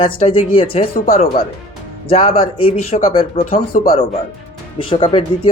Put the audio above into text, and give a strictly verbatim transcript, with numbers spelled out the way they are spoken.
ম্যাচটাই যে গিয়েছে সুপার ওভারে, যা আবার এই বিশ্বকাপের প্রথম সুপার ওভার। বিশ্বকাপের দ্বিতীয়।